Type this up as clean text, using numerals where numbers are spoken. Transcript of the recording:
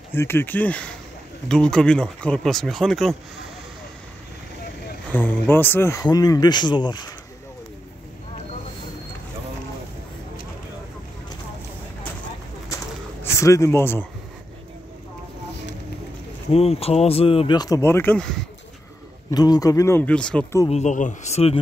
2.2, дубль кабина, коробкасы механика. Баасы 10 500 доллар. Средний база. Бунун кагазы биякта бар экен. Дубль кабина, бир скаттуу, бул дагы средний.